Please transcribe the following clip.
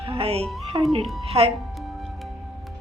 Hi, hand hi.